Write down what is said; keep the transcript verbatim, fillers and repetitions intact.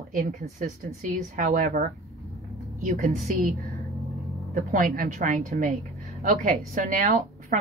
Inconsistencies. However, you can see the point I'm trying to make. Okay, so now from